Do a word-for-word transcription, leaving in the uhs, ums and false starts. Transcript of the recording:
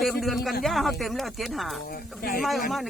เต็มเดือนกันยาเขาเต็มแล้วเจ็ดหาปีใหม่ออกมานี่